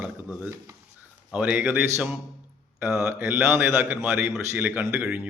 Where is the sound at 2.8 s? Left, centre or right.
Right.